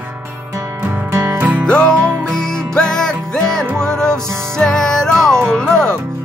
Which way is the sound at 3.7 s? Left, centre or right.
Right.